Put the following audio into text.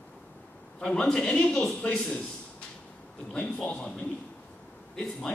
If I run to any of those places, the blame falls on me. It's my